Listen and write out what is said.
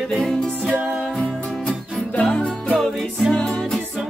Da província de São.